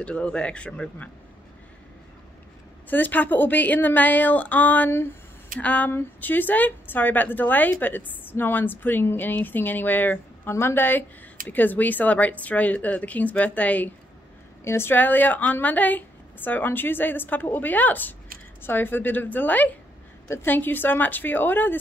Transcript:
A little bit extra movement. So this puppet will be in the mail on Tuesday. Sorry about the delay, but it's no one's putting anything anywhere on Monday because we celebrate the King's birthday in Australia on Monday. So on Tuesday, this puppet will be out. Sorry for the bit of delay, but thank you so much for your order. This